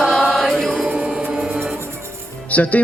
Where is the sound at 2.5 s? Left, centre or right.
Left.